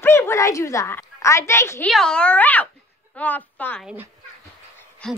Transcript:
Would I do that? I think you're out. Oh, fine.